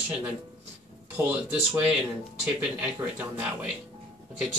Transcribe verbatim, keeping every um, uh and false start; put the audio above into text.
And then pull it this way and then tape it and anchor it down that way. Okay, just